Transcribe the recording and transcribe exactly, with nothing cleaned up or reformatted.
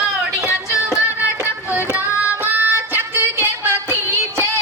پوڑیاں چبارا ٹپ جاواں، چک کے بھتیجے۔